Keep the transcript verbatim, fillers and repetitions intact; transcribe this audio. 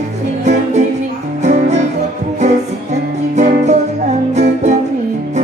Cima de mim, meu corpo excitante rebolando pra mim.